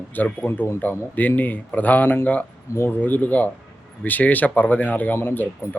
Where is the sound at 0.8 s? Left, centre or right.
Left.